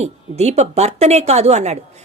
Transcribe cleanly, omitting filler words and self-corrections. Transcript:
దీప భర్తనే కాదు అన్నాడు.